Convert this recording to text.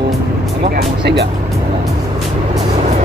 Apa? Kampung Sega.